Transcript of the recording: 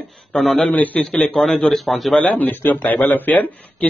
तो nodal ministry इसके लिए कौन है जो रिस्पॉन्सिबल है? Ministry of tribal affair.